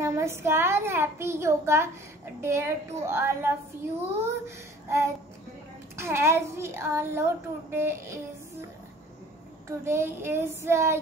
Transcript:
Namaskar, happy Yoga Day to all of you. As we all know, today is